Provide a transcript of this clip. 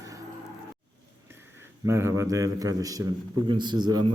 Merhaba değerli kardeşlerim. Bugün sizlere